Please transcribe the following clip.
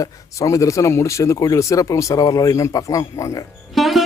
சுவாமி தரிசனம் முடிச்சுட்டு வந்து கோயிலோட சிறப்பும் சரவரலாறு என்னென்னு பார்க்கலாம் வாங்க.